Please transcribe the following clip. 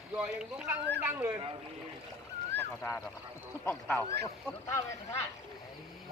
ย่อยยังดงดังดงดังเลย ก็เขาได้หรอก รองเท้า รองเท้าไม่ขาด